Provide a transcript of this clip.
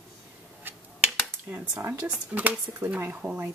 And so I'm just basically my whole idea.